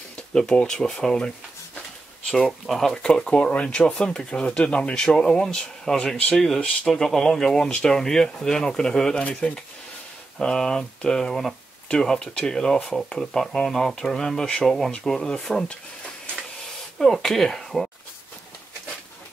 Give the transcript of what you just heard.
The bolts were fouling. So I had to cut a quarter inch off them because I didn't have any shorter ones. As you can see, they've still got the longer ones down here. They're not going to hurt anything. And when I do have to take it off, I'll put it back on. I'll have to remember, short ones go to the front. Okay, well.